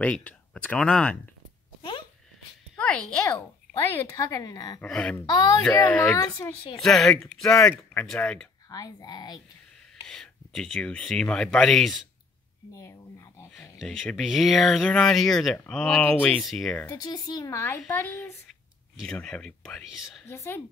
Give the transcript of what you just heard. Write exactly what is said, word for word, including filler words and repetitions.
Wait, what's going on? Huh? Who are you? What are you talking to? I'm Oh, you're a Zeg. monster machine. Zeg! Zeg! I'm Zeg. Hi, Zeg. Did you see my buddies? No, not that good. They should be here. They're not here. They're Well, did you, always here. Did you see my buddies? You don't have any buddies. Yes, I